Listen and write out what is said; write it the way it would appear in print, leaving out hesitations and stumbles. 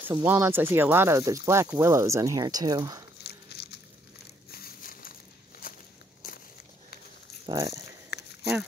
Some walnuts. I see a lot of, there's black willows in here too. But yeah.